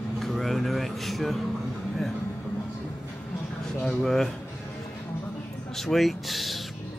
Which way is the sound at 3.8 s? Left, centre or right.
Centre.